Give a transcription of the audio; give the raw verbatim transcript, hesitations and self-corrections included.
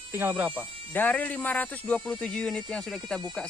Tinggal berapa? Dari lima ratus dua puluh tujuh unit yang sudah kita buka.